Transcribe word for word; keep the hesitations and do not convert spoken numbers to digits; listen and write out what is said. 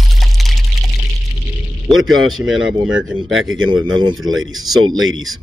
What up, y'all? It's your man, Abo American, back again with another one for the ladies. So, ladies,